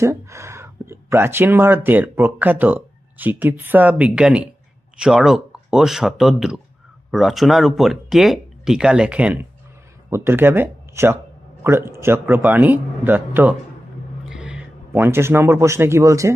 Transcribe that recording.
প্রাচীন ভারতের প্রখ্যাত চিকিৎসা বিজ্ঞানী চরক ও শতদ্রু রচনার উপর কে টিকা লেখেন? উত্তর কী হবে? চক্রপাণি দত্ত। 50 নম্বর প্রশ্নে কি বলছে?